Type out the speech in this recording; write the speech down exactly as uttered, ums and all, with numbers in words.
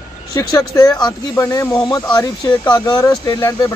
शिक्षक से आतंकी बने मोहम्मद आरिफ शेख का घर स्टेट लैंड पे।